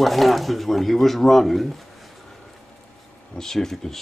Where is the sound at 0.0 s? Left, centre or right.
Centre.